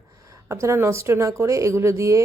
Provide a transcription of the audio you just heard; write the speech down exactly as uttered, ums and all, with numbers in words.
আপনারা নষ্ট না করে এগুলো দিয়ে।